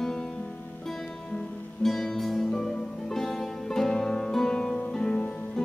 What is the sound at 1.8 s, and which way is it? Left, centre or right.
Music, centre.